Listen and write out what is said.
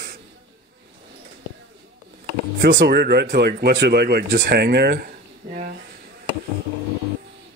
Feels so weird, right? To like let your leg like just hang there. Yeah.